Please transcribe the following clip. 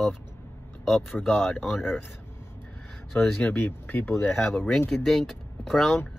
up for God on earth. So there's going to be people that have a rinky-dink crown.